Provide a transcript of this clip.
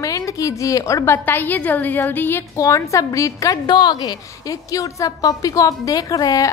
Comment कीजिए और बताइए जल्दी जल्दी ये कौन सा ब्रीड का डॉग है। ये क्यूट सा पपी को आप देख रहे हैं।